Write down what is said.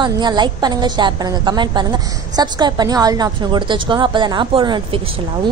Like பண்ணுங்கள், share பண்ணுங்கள், comment பண்ணுங்கள், சப்ஸ்கிரைப் பண்ணி ஆல் ஆப்ஷன் கொடுத்து வச்சுக்கோங்க. அப்போ தான் நான் போகிற நோட்டிஃபிகேஷன்.